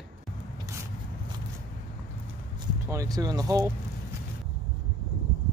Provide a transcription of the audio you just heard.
22 in the hole.